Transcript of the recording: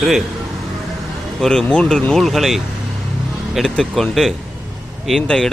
ஒரு 3 நூல்களை எடுத்துக்கொண்டு இந்த